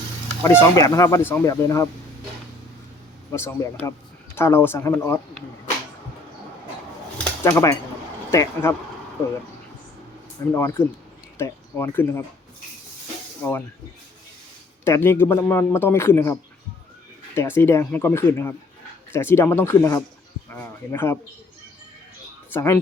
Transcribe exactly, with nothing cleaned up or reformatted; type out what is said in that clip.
วัดได้สองแบบนะครับ วัดได้สองแบบเลยนะครับ วัดสองแบบนะครับ ถ้าเราสั่งให้มัน off จ้ำเข้าไปนะครับแตะนะครับ เปิดให้มัน on ขึ้น แตะ on ขึ้นนะครับ on แต่นี่คือมันมันมันต้องไม่ขึ้นนะครับ แต่สีแดงมันก็ไม่ขึ้นนะครับ แต่สีดำมันต้องขึ้นนะครับ อ่า เห็นไหมครับ สั่งให้